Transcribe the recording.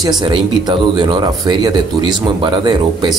Será invitado de honor a Feria de Turismo en Varadero, pese